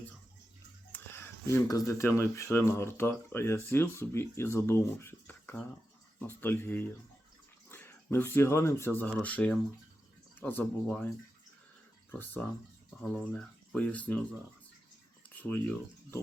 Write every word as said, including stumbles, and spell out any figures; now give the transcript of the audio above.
Жінка з дитиною пішли на гурток, а я сів собі і задумався. Така ностальгія. Ми всі гонимося за грошима, а забуваємо про саме головне. Поясню зараз свою думку.